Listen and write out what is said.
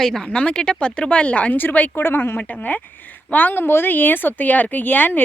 தான். நம்மக்கிட்ட 10 ரூபாய் இல்லை, 5 ரூபாய்க்கு கூட வாங்க மாட்டாங்க. வாங்கும்போது ஏன் சொத்தையாக இருக்குது, ஏன்?